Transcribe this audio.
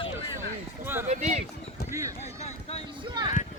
Остановись.